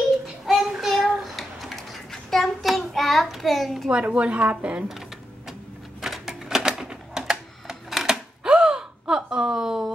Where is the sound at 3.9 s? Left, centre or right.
Right.